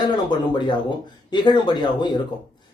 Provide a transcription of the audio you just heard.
ஏளனம் பண்ணும்படியாகவும் இகழும்படியாகவும் இருக்கும்.